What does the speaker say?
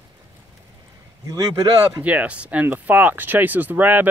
You loop it up. Yes, and the fox chases the rabbit.